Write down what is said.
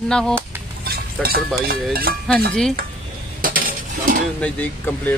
ना हो। सेक्टर 22 है जी। हाँ जी। सामने नज़दीक कंप्लेंट।